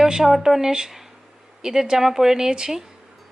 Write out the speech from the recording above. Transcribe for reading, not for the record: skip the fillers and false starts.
শাওয়ারটা নিয়ে ঈদের জামা পরে নিয়েছি।